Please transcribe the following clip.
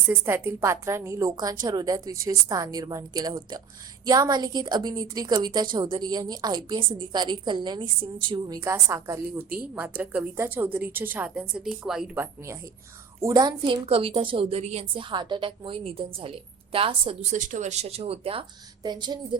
तसेच त्यातील पात्रांनी लोकांच्या हृदयात विशेष स्थान निर्माण केलं होतं. या मालिकेत अभिनेत्री कविता चौधरी यांनी IPS अधिकारी कल्याणी सिंगची भूमिका साकारली होती. मात्र कविता चौधरीच्या चाहत्यांसाठी एक वाईट बातमी आहे. उडान फेम कविता चौधरी यांचे हार्ट अटॅकमुळे निधन झाले. त्या 67 वर्षाच्या होत्या. त्यांच्या निधनाने.